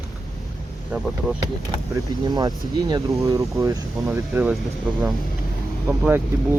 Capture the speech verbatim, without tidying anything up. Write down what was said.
Треба трошки припіднімати сидіння другою рукою, щоб воно відкрилось без проблем. В комплекті був.